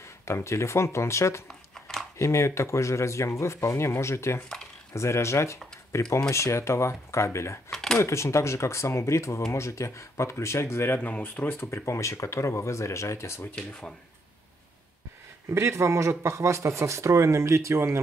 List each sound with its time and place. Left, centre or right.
0.2 s speech: left
7.7 s a sound: centre
8.0 s speech: left
11.0 s speech: left
11.7 s speech: left
13.6 s speech: centre
15.5 s speech: right